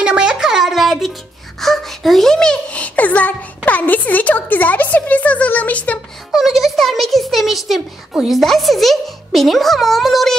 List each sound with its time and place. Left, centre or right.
0.0 s music: centre
1.6 s a sound: centre
6.3 s a child's voice: centre